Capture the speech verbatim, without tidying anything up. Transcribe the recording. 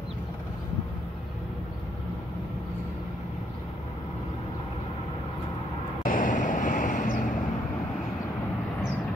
(no speech)